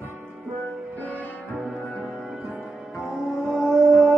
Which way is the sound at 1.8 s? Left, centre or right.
Centre.